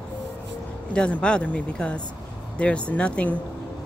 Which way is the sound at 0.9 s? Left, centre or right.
Centre.